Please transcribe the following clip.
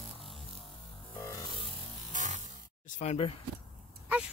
It's fine, Bear.